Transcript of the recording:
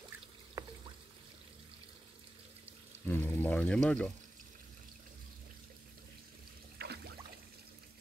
Normalnie mega.